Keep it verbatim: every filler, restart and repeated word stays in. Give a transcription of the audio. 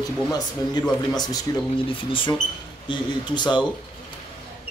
Ki bon mas, men m gen dwa vle mas miskilè pou m gen definisyon e, e tout sa yo.